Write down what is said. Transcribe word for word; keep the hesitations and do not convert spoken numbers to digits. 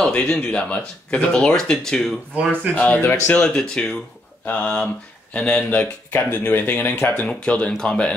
No, they didn't do that much because the Valorous did two. Valorous did two. Uh, the Vexilla did two. Um, and then the captain didn't do anything, and then captain killed it in combat.